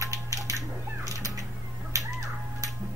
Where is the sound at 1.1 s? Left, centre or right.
Right.